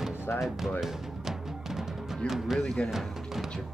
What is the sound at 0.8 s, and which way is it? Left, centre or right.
Music, centre.